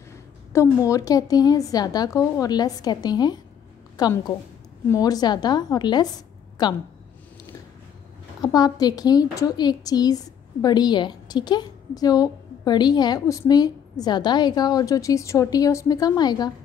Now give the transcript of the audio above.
तो मोर कहते हैं ज़्यादा को और लेस कहते हैं कम को। मोर ज़्यादा और लेस कम। अब आप देखें जो एक चीज़ बड़ी है, ठीक है, जो बड़ी है उसमें ज़्यादा आएगा और जो चीज़ छोटी है उसमें कम आएगा।